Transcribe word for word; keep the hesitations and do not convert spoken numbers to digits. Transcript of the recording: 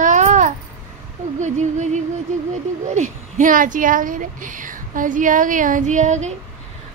Guzzi Guzzi Guzzi Guzzi Guzzi, आजी आ गई रे, आजी आ गई, आजी आ गई।